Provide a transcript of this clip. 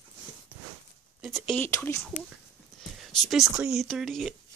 It's 8:24. It's basically 8:30.